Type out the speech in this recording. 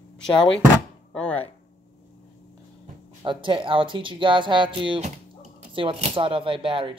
Shall we? Alright. I'll teach you guys how to see what's inside of a battery.